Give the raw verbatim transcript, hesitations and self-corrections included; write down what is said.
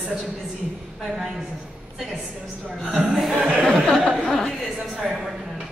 Such a busy, my mind is, it's like a snowstorm. It is, I'm sorry, I'm working on it.